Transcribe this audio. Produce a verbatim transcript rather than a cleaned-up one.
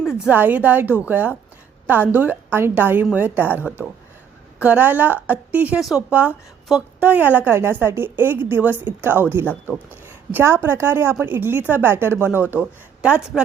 जाळीदार ढोकळा तांदूळ आणि डाळीमुळे तयार होतो. करायला अतिशय सोपा, फक्त याला करण्यासाठी एक दिवस इतका अवधी लागतो. ज्या प्रकारे आपण इडलीचा बॅटर बनवतो त्याच प्रकारे.